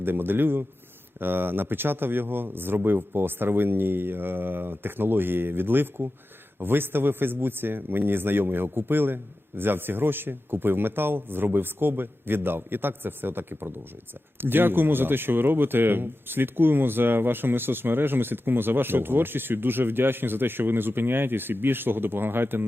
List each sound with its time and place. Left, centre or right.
0.0 s speech: right